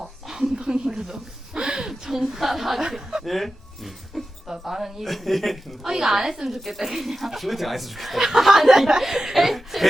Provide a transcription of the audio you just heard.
엉덩이가 너무 적나라하게. 1, 2. 나는 1. 아, 이거 안 했으면 좋겠다 그냥. 소개팅 안 했으면 좋겠다. 아니.